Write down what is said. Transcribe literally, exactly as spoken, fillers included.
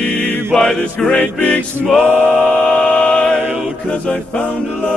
By this great big smile, 'cause I found a love.